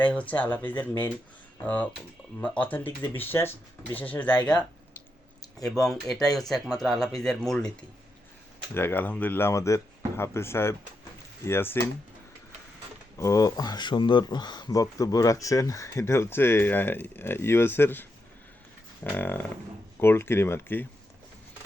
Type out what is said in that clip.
এটাই হচ্ছে আল হাফিজের main authentic যে বিশ্বাসের জায়গা, এবং এটাই হচ্ছে একমাত্র আল হাফিজের মূলনীতি। যাক, আলহামদুলিল্লাহ, আমাদের হাফেজ সাহেব ইয়াসিন ও সুন্দর বক্তব্য রাখছেন। এটা হচ্ছে ইউএসের কোল্ড ক্রিম আর কি।